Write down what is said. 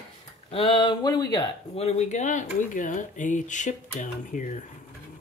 What do we got? What do we got? We got a chip down here.